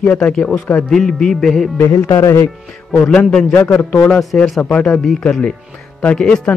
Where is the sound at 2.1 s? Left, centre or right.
Left.